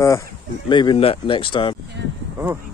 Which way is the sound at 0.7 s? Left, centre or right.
Centre.